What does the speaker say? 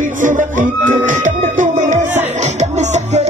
Un ratito, dame tu belleza, dame esa.